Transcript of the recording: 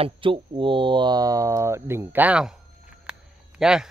Trụ đỉnh cao nha.